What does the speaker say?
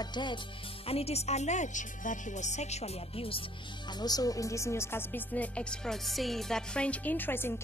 Dead, and it is alleged that he was sexually abused. And also in this newscast, business experts say that French interest in